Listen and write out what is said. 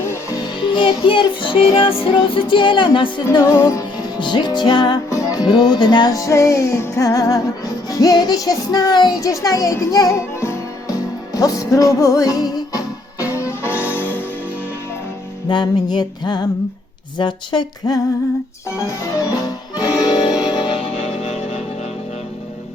Nie pierwszy raz rozdziela nas znów życia brudna rzeka. Kiedy się znajdziesz na jej dnie, to spróbuj na mnie tam zaczekać.